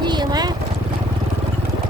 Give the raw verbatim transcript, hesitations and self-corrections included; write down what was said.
นี่ไหม